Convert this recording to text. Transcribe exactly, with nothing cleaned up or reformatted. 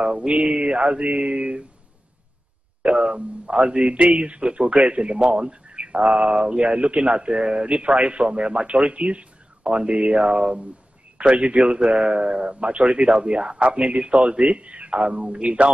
We, as the um, as the days progress in the month, uh, we are looking at uh, reprice from uh, maturities on the um, Treasury bills uh, maturity that will be happening this Thursday. Um, if that